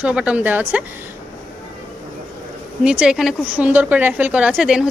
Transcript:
বাটম দেওয়া আছে, নিচে এখানে খুব সুন্দর করে র্যাফেল করা আছে। দেন।